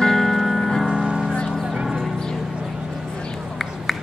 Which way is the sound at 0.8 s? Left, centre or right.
Right.